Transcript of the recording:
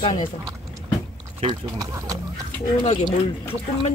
간에서. 제일 조금 줬어요. 시원하게 물 조금만.